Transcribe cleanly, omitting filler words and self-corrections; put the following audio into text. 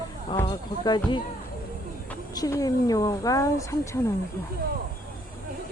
거기까지 출입료가 3,000원이고.